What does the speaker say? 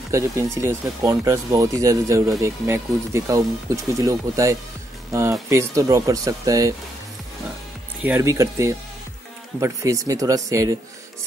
का जो पेंसिल है उसमें कॉन्ट्रास्ट बहुत ही ज़्यादा ज़रूरत है। मैं कुछ देखा हूँ, कुछ कुछ लोग होता है फेस तो ड्रॉ कर सकता है, हेयर भी करते हैं, बट फेस में थोड़ा सैड।